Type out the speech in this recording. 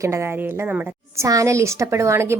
കാര്യമില്ല. നമ്മുടെ ചാനൽ ഇഷ്ടപ്പെടുവാണെങ്കിൽ.